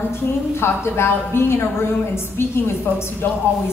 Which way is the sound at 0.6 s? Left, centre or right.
Left.